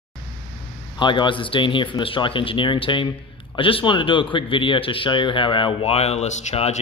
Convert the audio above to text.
Hi guys, it's Dean here from the Strike Engineering team. I just wanted to do a quick video to show you how our wireless charging